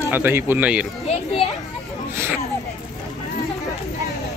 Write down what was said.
आता ही पुन्हा येईल.